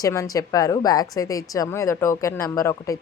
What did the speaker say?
ఇచ్చేయమని చెప్పారు. బ్యాగ్స్ అయితే ఇచ్చాము. ఏదో టోకెన్ నెంబర్ ఒకటి.